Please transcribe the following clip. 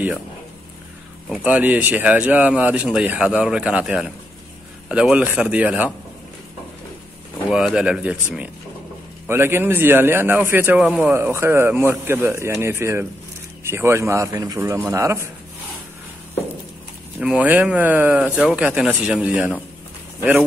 وبقى لي شي حاجة ما غاديش نضيعها، ضروري كنعطيها لهم. هذا هو الآخر ديالها، هو هذا العلف ديال التسمين، ولكن مزيان لأنه فيه توا واخا مركب، يعني فيه شي حوايج ما عارفين ولا ما نعرف. المهم تا هو كيعطي نتيجة مزيانه غير.